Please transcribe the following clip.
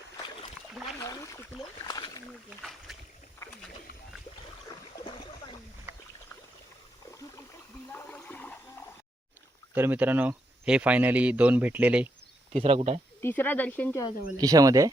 तर मित्रांनो, हे फायनली दोन भेटलेले. तिसरा कुठं आहे? तिसरा दर्शनच्या जवळ. खिशामध्ये आहे.